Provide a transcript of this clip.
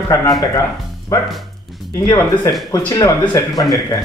Karnataka, but இங்கே வந்து கொச்சியில் வந்து செட்டில் பண்ணியிருக்கேன்.